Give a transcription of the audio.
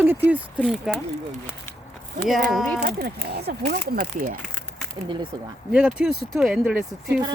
게 트위스트입니까? 이거. 근데 이야. 우리 밭에는 계속 분홍꽃만 피해. 엔들레스가. 얘가 트위스트, 엔들레스 트위스트.